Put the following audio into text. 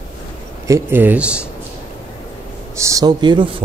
It is so beautiful.